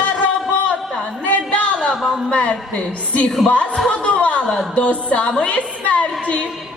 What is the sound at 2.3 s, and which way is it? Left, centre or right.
Speech, left.